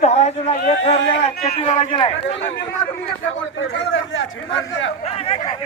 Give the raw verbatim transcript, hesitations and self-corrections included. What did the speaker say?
धरायचं नाही, एक धरल्या, चेटी धरायची नाही.